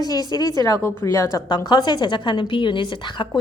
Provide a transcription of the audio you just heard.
시리즈라고 불려졌던 것을 제작하는 B unit을 다 갖고.